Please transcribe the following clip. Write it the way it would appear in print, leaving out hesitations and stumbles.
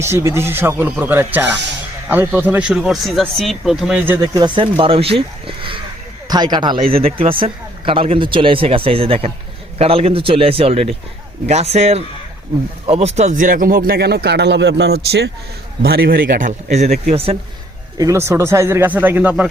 দেশি বিদেশি সকল প্রকারের চারা। আমি প্রথমে শুরু করছি যাচ্ছি। প্রথমে যে দেখতে পাচ্ছেন 12 বেশি থাই কাঁঠাল, এই যে দেখতে পাচ্ছেন কাঁঠাল কিন্তু চলে এসে গাছে। এই যে দেখেন কাঁঠাল কিন্তু চলে এসে অলরেডি। গাছের অবস্থা যেরকম হোক না কেন কাঁঠাল হবে আপনার হচ্ছে ভারী ভারী কাঁঠাল। এই যে দেখতে পাচ্ছেন এগুলো ছোট সাইজের গাছে, তাই কিন্তু আপনার।